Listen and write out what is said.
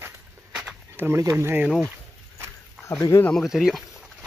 இத்தனை மணிக்கு அது மேயணும் அப்படிங்கிறது நமக்கு தெரியும்.